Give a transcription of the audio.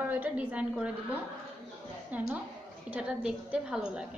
এটা ডিজাইন করে দিব যেন পিঠাটা দেখতে ভালো লাগে।